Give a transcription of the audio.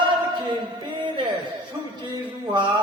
သခင်ပေးတဲ့ဆုကျေးဇူးဟာ